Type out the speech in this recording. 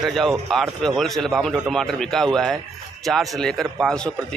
जाओ आड़त पे होलसेल भाव में जो टमाटर बिका हुआ है 4 से लेकर 500 प्रति।